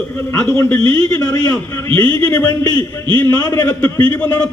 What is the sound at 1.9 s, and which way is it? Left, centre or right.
A man's voice, left.